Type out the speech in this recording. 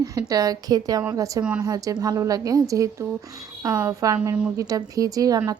এটা খেতে আমার কাছে মনে হয় যে ভালো লাগে, যেহেতু ফার্মের মুরগিটা ভেজে রান্না।